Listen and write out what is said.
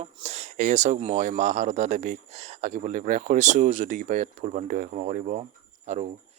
এয়া চাওক, মই মা সাৰদা দেৱীক আঁকিবলৈ প্ৰয়াস কৰিছোঁ। যদি কিবা ইয়াত ভুল ভ্ৰান্তি হয়, ক্ষমা কৰিব আৰু।